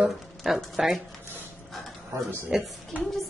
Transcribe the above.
Oh, sorry. Hard to see. It's Can you just